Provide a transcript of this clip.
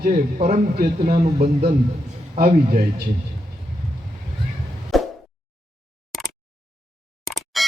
છે, પરમ ચેતનાનું બંધન આવી જાય છે.